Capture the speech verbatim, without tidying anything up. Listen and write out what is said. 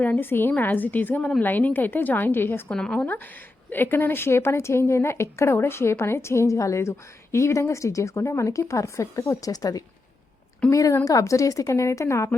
చూడండి, same as it ఈస్గా మనం లైనింగ్ అయితే జాయిన్ చేసేసుకున్నాం, అవునా? ఎక్కడైనా షేప్ అనేది చేంజ్ అయిందా? ఎక్కడ కూడా షేప్ అనేది చేంజ్ కాలేదు. ఈ విధంగా స్టిచ్ చేసుకుంటే మనకి పర్ఫెక్ట్గా వచ్చేస్తుంది. మీరు కనుక అబ్జర్వ్ చేస్తే ఇక్కడ నేనైతే నార్మల్.